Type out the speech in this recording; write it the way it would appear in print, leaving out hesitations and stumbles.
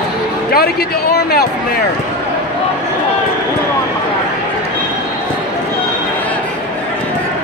Got to get the arm out from there.